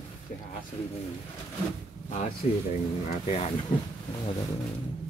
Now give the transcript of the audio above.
Asli nih. Asli ning latihan.